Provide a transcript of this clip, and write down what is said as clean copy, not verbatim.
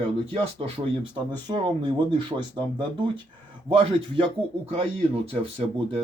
Ясно, що їм стане соромно, і вони щось нам дадуть. Важить, в яку Україну це все буде.